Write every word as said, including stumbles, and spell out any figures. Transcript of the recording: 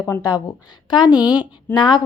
ఉంటావు, కానీ నాకు.